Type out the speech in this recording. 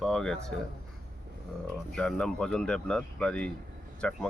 পাওয়া গেছে, যার নাম ভজন দেবনাথ, বাড়ি চাকমা।